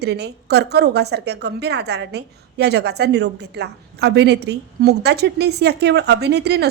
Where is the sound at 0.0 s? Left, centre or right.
Right.